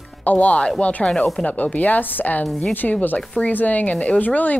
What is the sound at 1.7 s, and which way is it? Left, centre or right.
A woman's voice, left.